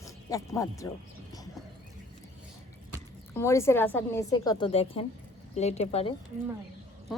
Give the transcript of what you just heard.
একমাত্র। মরিচের আচার নিয়েছে কত দেখেন প্লেটে পারে।